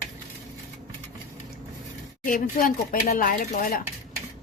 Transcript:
โอเคเพื่อนๆกบไปละลายเรียบร้อยแล้ว